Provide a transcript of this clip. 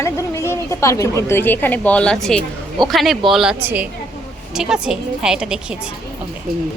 দুল মিলিয়ে নিতে পারবেন কিন্তু, এই যে এখানে বল আছে, ওখানে বল আছে, ঠিক আছে। হ্যাঁ, এটা দেখিয়েছি, ওকে।